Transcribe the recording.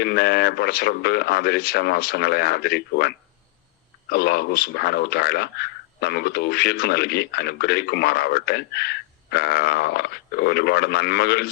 പിന്നെ പടച്ചറബ് ആദരിച്ച മാസങ്ങളെ ആദരിക്കുവാൻ അള്ളാഹു സുബ്ഹാനഹു തആല നമുക്ക് തൗഫീഖ് നൽകി അനുഗ്രഹിക്കുമാറാവട്ടെ. ഒരുപാട് നന്മകൾ.